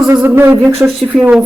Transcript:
Zrezygnuję w większości filmów.